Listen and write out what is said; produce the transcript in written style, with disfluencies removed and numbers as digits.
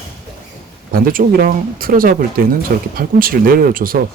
반대쪽이랑 틀어 잡을 때는 저렇게 팔꿈치를 내려줘서.